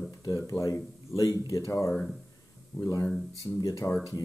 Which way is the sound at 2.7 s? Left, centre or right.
Centre.